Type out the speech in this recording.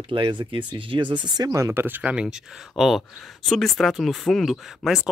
Cattleyas aqui esses dias, essa semana praticamente. Ó, substrato no fundo, mas